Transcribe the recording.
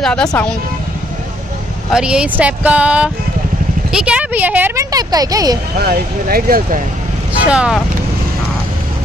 ज़्यादा साउंड। और ये इस टाइप का, ये क्या है भैया, hair band type का है क्या ये? हाँ, इसमें लाइट जलता है। अच्छा।